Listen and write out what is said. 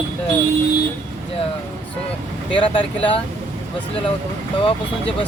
13 तारखेला बसलेला होतो, तेव्हापासून जे बस.